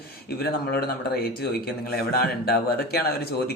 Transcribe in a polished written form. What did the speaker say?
ഇവർ നമ്മളോട് നമ്മുടെ റേറ്റ് ചോദിക്കുക, നിങ്ങൾ എവിടെയാണ് ഉണ്ടാവുക, അതൊക്കെയാണ് അവർ ചോദിക്കുന്നത്.